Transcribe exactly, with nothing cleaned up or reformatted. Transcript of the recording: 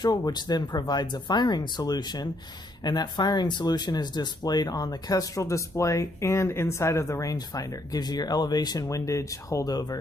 Which then provides a firing solution, and that firing solution is displayed on the Kestrel display and inside of the rangefinder. It gives you your elevation, windage, holdover.